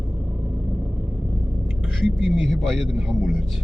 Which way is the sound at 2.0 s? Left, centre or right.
Centre.